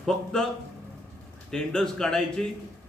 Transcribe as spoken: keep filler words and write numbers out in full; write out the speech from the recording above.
फक्त टेंडर्स काढायची.